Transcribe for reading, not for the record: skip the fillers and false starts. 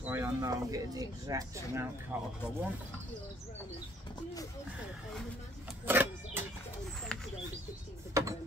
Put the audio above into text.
I know I'm getting the exact amount cut off I want.